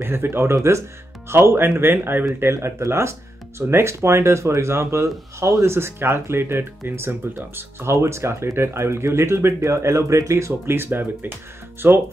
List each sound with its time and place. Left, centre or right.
0.0 s speech: right
2.4 s speech: right